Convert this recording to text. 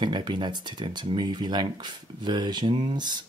think they've been edited into movie length versions.